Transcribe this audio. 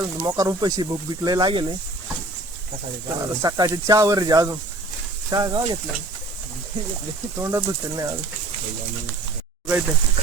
मोकार उपाशी, भूक बिक लय लागेल. तर आता सकाळच्या चहावर आहे अजून. चहा का घेतला? तोंडात होत नाही अजून. काय ते.